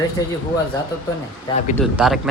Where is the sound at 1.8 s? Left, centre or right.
Centre.